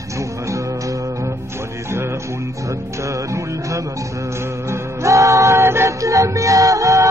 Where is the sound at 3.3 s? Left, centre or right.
Right.